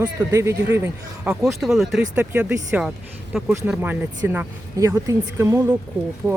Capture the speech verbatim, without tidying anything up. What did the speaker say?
дев'ять гривень, а коштували триста п'ятдесят. Також нормальна ціна. Яготинське молоко по